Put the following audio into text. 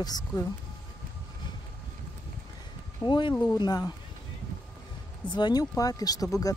Ой, Луна. Звоню папе, чтобы